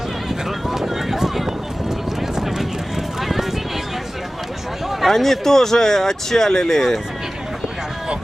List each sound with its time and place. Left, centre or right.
0.7 s run: centre
3.2 s clip-clop: centre
5.0 s speech: centre